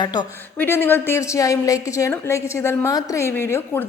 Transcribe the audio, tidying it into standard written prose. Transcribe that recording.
കേട്ടോ. വീഡിയോ നിങ്ങൾ തീർച്ചയായും ലൈക്ക് ചെയ്യണം. ലൈക്ക് ചെയ്താൽ മാത്രമേ ഈ വീഡിയോ കൂടുതൽ